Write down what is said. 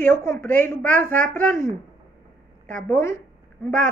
Eu comprei no bazar pra mim, tá bom? Um